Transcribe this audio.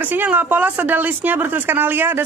Versinya nggak polos, ada listnya bertuliskan Alia, ada.